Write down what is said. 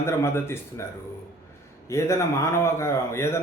అందరూ మద్దతు ఇస్తున్నారు. ఏదైనా.